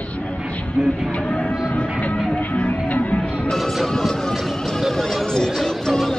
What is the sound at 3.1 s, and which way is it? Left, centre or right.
Music, centre.